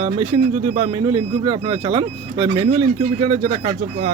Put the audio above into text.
machine যদি বা manual incubator আপনারা চালান, তাহলে ম্যানুয়াল ইনকিউবেটরের যেটা